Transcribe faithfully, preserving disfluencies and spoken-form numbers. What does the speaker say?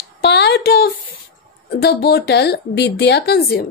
Part of the bottle Vidya consumed.